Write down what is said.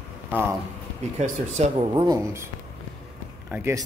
Because there's several rooms, I guess.